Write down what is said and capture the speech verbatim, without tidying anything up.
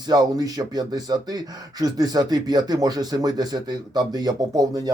У нижче п'ятдесяти, шістдесяти п'яти, може сімдесяти, там, де є поповнення.